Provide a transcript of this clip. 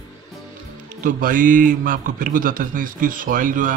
तो भाई मैं आपको फिर बताता हूँ, इसकी सॉइल जो है।